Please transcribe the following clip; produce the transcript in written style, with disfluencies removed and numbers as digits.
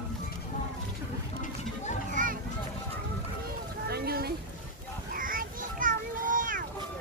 Anh Dương đi.